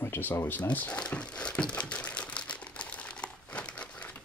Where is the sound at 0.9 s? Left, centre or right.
Left.